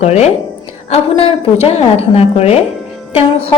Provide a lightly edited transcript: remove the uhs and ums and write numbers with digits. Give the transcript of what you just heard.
কৰে, আপোনাৰ পূজা আৰাধনা কৰে, তেওঁৰ।